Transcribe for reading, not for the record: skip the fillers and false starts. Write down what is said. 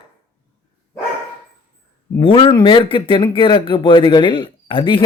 உள் மேற்கு தென்கிழக்கு பகுதிகளில் அதிக.